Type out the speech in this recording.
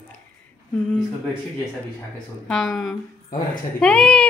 इसको बेडशीट जैसा बिछा के सो। हाँ। और अच्छा दिखेगा।